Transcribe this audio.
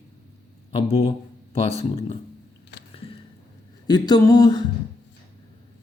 або пасмурна. І тому.